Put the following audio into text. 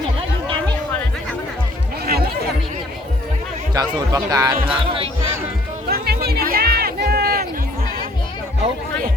จากสมุทรปราการนะฮะ กล้องนี้นะจ้าหนึ่ง